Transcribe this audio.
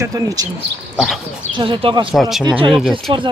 To ničemu. Što se toga spora Sad ćemo tiče, dok se vidjeti. Spor.